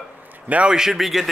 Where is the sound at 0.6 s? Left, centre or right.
Centre.